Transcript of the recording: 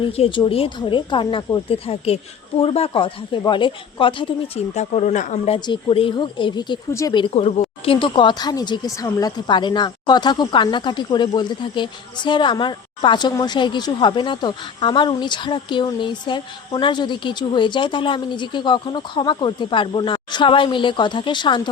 জড়িয়ে ধরে কান্না করতে থাকে। পূর্বা কথাকে বলে, কথা তুমি চিন্তা করো না, আমরা যে করেই হোক এভিকে খুঁজে বের করব। কিন্তু কথা নিজেকে সামলাতে পারে না। কথা খুব কান্নাকাটি করে বলতে থাকে, স্যার আমার পাচক মশাইয়ের কিছু হবে না তো? আমার উনি ছাড়া কেউ নেই স্যার, ওনার যদি কিছু হয়ে যায় তাহলে আমি নিজেকে কখনো ক্ষমা করতে পারবো না। সবাই মিলে কথাকে শান্ত।